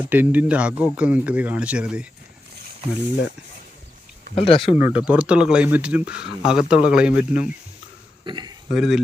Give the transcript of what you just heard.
ടെൻറ്റിന്റെ അകമൊക്കെ നിങ്ങൾക്കിത് കാണിച്ചു തരുതേ. നല്ല നല്ല രസമുണ്ട് കേട്ടോ. പുറത്തുള്ള ക്ലൈമറ്റിനും അകത്തുള്ള ക്ലൈമറ്റിനും ഒരിതില്ല.